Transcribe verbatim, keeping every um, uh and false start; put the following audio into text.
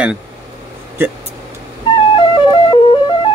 כן. כן.